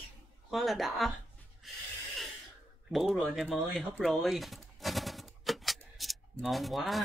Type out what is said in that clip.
Quá là đã. Bú rồi anh em ơi, hấp rồi. Ngon quá.